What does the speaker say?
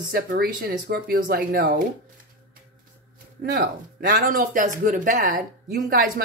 Separation, and Scorpio's like, no. No. Now, I don't know if that's good or bad. You guys might